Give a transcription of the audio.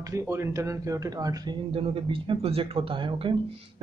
और internal carotid artery, इन दोनों के बीच में प्रोजेक्ट होता है, ओके।